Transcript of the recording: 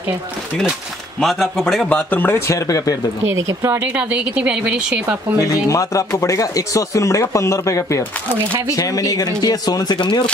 ठीक है ना, मात्र आपको पड़ेगा 72 पड़ेगा 6 रुपए का पेयर। देखो ये देखिए प्रोडक्ट आप देखिए कितनी प्यारी प्यारी शेप आपको मिल जाएगी। मात्र आपको पड़ेगा 180 में पड़ेगा 15 रुपए का पेयर। 6 महीने की गारंटी है, सोने से कम नहीं और।